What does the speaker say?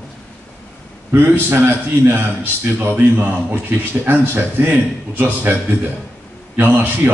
Böyük sənəti ilə, istedadı ilə o keçdi ən çətin uca səddi də. Yanaşı.